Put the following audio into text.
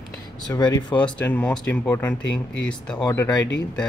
So very first and most important thing is the order ID.